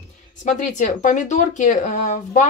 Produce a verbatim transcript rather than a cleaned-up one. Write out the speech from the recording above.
Смотрите, помидорки в банке.